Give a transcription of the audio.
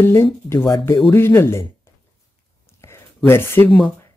Length divided by original length, where sigma